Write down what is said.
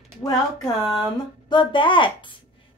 Welcome, Babette.